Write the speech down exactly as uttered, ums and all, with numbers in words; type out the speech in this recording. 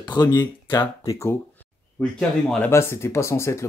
Premier K Teco. Oui, carrément. À la base, c'était pas censé être le